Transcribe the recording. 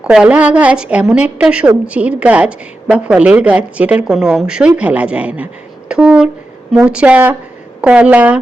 কলা গাছ এমন একটা সবজির গাছ বা ফলের গাছ যেটার কোনো অংশই ফেলা যায় না। থোর, মোচা, কলা।